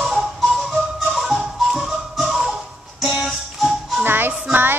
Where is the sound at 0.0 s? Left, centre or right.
Centre.